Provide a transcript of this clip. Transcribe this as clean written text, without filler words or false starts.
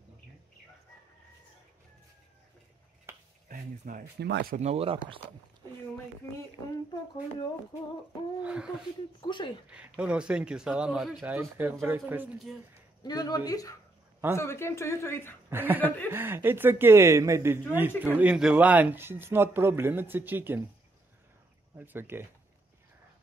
Я не знаю, снимай с одного ракурса. You make me un poco loco, un poquito. Кушай. No, thank you, salamat. I have breakfast. You don't want to eat? Huh? So we came to you to eat, and you don't eat? It's okay, maybe eat Try chicken. In the lunch. It's not problem, it's a chicken. It's okay.